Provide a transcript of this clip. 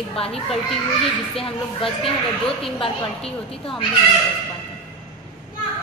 एक बार ही पलटी हुई है जिससे हम लोग बच गए। अगर 2-3 बार पलटी होती तो हम लोग नहीं बच पाते।